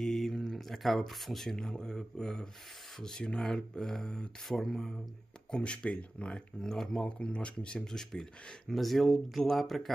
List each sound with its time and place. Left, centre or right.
0.0 s speech: centre; by 4.3 s left
4.5 s speech: centre
5.5 s speech: left
6.6 s speech: centre
7.1 s speech: left
7.8 s speech: centre
8.6 s speech: centre